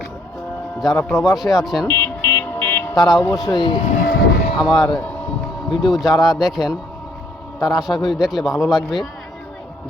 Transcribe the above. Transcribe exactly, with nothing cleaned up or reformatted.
যারা প্রবাসে আছেন তারা অবশ্যই আমার ভিডিও যারা দেখেন তারা আশা করি দেখলে ভালো লাগবে।